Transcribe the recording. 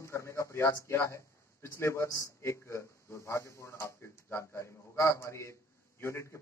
करने का प्रयास किया है। पिछले वर्ष एक दुर्भाग्यपूर्ण आपकी जानकारी में होगा, हमारी एक यूनिट के।